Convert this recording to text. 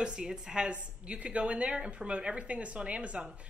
Associates has, you could go in there and promote everything that's on Amazon.